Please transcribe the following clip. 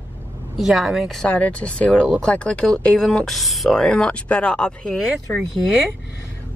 Yeah, I'm excited to see what it looked like. Like, it even looks so much better up here, through here.